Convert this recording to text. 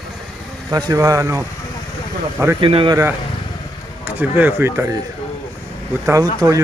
私は歩きながら口笛吹いたり歌うとい